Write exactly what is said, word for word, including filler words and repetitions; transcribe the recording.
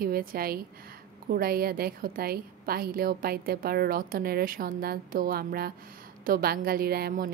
চাই, কুড়াইয়া দেখো তাই, পাইলেও পাইতে পারো রতনেরও সন্ধান। তো আমরা তো বাঙালিরা এমনই।